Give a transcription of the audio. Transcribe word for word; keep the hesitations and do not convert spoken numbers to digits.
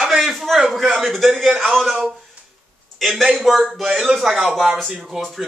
I mean, for real, because, I mean, but then again, I don't know. It may work, but it looks like our wide receiver corps is pretty.